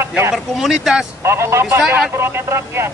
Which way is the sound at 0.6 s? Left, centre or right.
Centre.